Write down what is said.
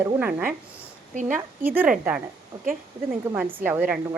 മെറൂണാണ്. പിന്നെ ഇത് റെഡാണ്. ഓക്കെ, ഇത് നിങ്ങൾക്ക് മനസ്സിലാവും ഇത് രണ്ടും.